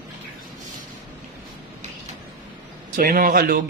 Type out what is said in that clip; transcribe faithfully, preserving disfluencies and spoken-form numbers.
So yung mga kalug,